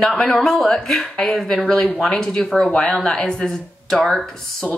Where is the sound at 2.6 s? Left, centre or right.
Centre.